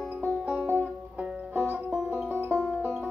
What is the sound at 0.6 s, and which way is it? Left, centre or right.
Music, right.